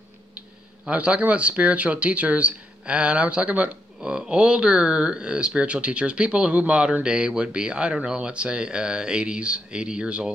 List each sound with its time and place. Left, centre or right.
0.8 s speech: right